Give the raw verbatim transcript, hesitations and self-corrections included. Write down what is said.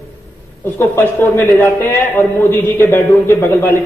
उसको first floor में ले जाते हैं और मोदी जी के बेडरूम के बगल वाले।